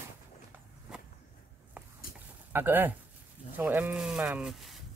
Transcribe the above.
À cỡ này. Xong rồi em mà.